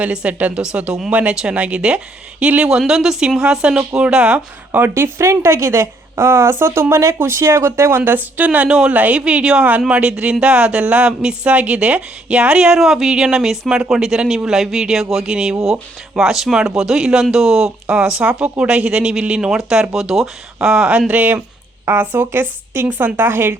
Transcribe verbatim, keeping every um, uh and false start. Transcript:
Set ಅಂತೂ so ತುಂಬಾ ಚೆನ್ನಾಗಿದೆ. ಇಲ್ಲಿ ಒಂದೊಂದು ಸಿಂಹಾಸನ ಕೂಡ ಡಿಫ್ರೆಂಟ್ ಆಗಿದೆ. ಸೊ ತುಂಬಾ ಖುಷಿಯಾಗುತ್ತೆ. ಒಂದಷ್ಟು ನಾನು live video on ಮಾಡಿದ್ರಿಂದ ಅದೆಲ್ಲ ಮಿಸ್ ಆಗಿದೆ. ಯಾರ್ಯಾರು ಆ ವಿಡಿಯೋನ ಮಿಸ್ ಮಾಡ್ಕೊಂಡಿದ್ದೀರಾ, ನೀವು ಲೈವ್ ವಿಡಿಯೋಗೆ ಹೋಗಿ ನೀವು ವಾಚ್ ಮಾಡ್ಬೋದು. ಇಲ್ಲೊಂದು ಶಾಪು ಕೂಡ ಇದೆ, ನೀವು ಇಲ್ಲಿ ನೋಡ್ತಾ ಇರ್ಬೋದು. ಅಂದರೆ ಸೋಕೆಸ್ ಥಿಂಗ್ಸ್ ಅಂತ ಹೇಳ್.